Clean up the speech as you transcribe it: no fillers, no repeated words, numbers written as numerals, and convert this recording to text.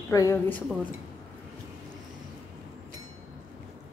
ಪ್ರಯೋಗಿಸಬಹುದು.